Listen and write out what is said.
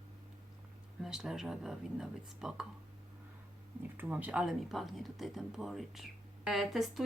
Myślę, że powinno być spoko. Nie wczuwam się, ale mi pachnie tutaj ten porridge. Testuję.